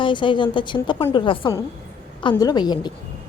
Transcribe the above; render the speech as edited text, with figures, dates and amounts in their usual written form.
Size అంత చింతపండు రసం అందులో వేయండి.